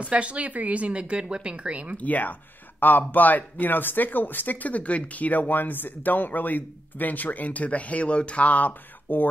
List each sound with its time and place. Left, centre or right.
0.0 s speech: right
2.0 s speech: left